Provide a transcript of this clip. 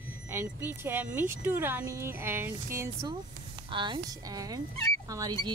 And पीछे है मिष्टू रानी and किंसु, अंश एंड हमारी जी।